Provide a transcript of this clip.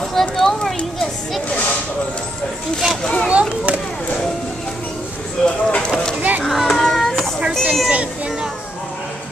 Flip over, you get stickers. Ain't that cool? Is that normal? A person taping up?